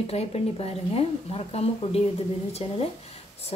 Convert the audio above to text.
Try பண்ணி பாருங்கள். மறக்காமல் ஃபுட்டி வித் பினு சேனலை.